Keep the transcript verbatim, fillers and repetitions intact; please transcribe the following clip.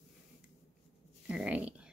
All right.